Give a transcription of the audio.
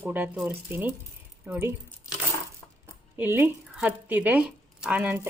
ಕೂಡ ತೋರಿಸ್ತೀನಿ ನೋಡಿ. ಇಲ್ಲಿ 10 ಇದೆ. ಆನಂತರ.